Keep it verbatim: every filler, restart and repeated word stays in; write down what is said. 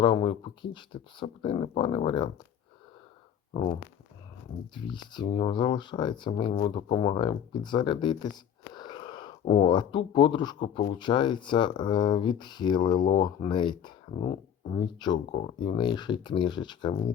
Травмою покінчити, то це буде непоганий варіант. О, двісті в нього залишається, ми йому допомагаємо підзарядитись. О, а ту подружку, виходить, відхилило Нейт. Ну, нічого. І в неї ще й книжечка. Мені.